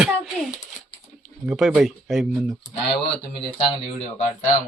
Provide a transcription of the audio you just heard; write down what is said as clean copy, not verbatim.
गप्प आहे बाई, काही म्हणू नको. नाही हो, तुम्ही लय चांगले व्हिडिओ काढता.